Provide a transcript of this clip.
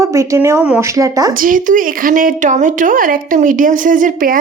বেটে নেওয়া মশলাটা। যেহেতু এখানে টমেটো আর একটা মিডিয়াম সাইজের পেঁয়াজ।